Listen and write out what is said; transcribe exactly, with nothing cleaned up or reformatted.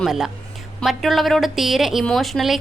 മറ്റുള്ളവരോട് തീരെ ഇമോഷണലി.